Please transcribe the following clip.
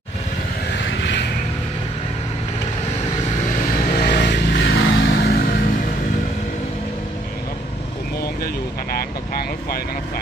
ครับอุโมงค์จะอยู่ขนานกับทางรถไฟนะครับ